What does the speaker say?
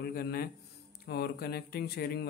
करना है और कनेक्टिंग शेयरिंग।